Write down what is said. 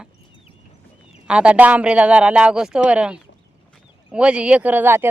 आता डांबरीला जरा लागोस तोवर वजी एकर जाते.